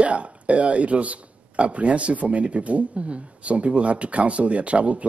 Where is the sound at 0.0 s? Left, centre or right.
Right.